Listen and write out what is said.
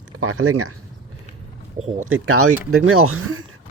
ฝาคันเร่งอ่ะ โอ้โห ติดกาวอีก ดึงไม่ออก